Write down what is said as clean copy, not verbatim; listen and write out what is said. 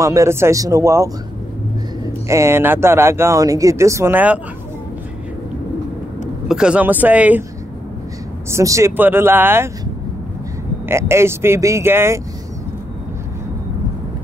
My meditational walk, and I thought I'd go on and get this one out because I'ma save some shit for the live and HBB gang.